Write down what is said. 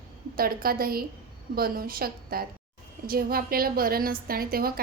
तडका दही बनवू शकतात. जेव्हा आपल्याला बरं नसतं आणि तेव्हा.